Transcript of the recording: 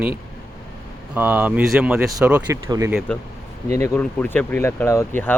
म्युझियममध्ये संरक्षित ठेवलेली आहेत, जेणेकरून पुढच्या पिढीला कळावं की हा.